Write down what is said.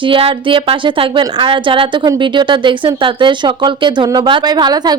Share দিয়ে পাশে থাকবেন। আর যারা এতক্ষণ ভিডিওটা দেখছেন তাদের সকলকে ধন্যবাদ। সবাই ভালো থাকবেন।